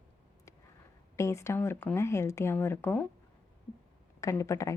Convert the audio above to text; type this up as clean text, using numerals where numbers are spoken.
டேஸ்ட்டாகவும் இருக்குங்க, ஹெல்த்தியாகவும் இருக்கும். கண்டிப்பாக ட்ரை.